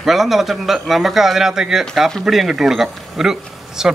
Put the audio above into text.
വെള്ളം തിളച്ചിട്ടുണ്ട്. നമുക്ക് അതിനകത്തേക്ക് കാപ്പിപ്പൊടി അങ്ങ് ഇട്ട് കൊടുക്കാം. ഒരു